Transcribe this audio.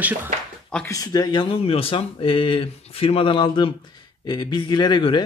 Aküsü de yanılmıyorsam firmadan aldığım bilgilere göre.